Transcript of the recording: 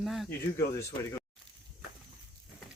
มาก You do go this way to go.